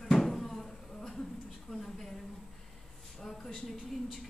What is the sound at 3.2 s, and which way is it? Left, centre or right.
Speech, centre.